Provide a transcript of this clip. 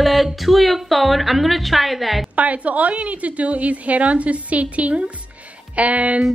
To your phone. I'm gonna try that. All right, so all you need to do is head on to settings and